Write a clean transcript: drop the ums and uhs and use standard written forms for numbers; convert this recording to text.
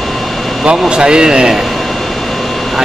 Vamos a ir.